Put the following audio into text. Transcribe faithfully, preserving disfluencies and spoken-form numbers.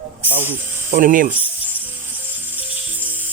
เป่าเป่านิ่มๆ